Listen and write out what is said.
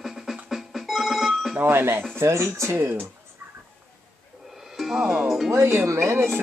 Now I'm at 32. Oh, William managed.